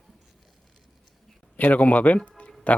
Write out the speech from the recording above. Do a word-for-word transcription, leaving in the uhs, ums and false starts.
এরকমভাবে।